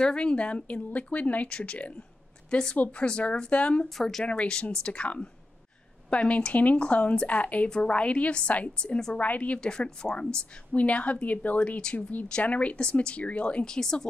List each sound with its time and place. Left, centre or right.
0.0 s a woman's voice: centre
9.6 s a woman's voice: centre
13.7 s speech: centre